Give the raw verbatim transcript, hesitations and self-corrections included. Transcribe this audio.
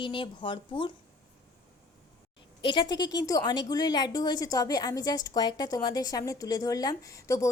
ভরপুর। এটা থেকে কিন্তু অনেকগুলোই লাড্ডু হয়েছে, তবে আমি জাস্ট কয়েকটা তোমাদের সামনে তুলে ধরলাম। তো।